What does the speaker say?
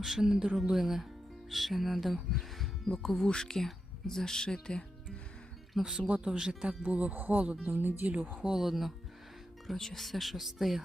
Ще не доробили, ще треба боковушки зашити. Ну, в суботу вже так було холодно, в неділю холодно. Коротше, все, що встигли.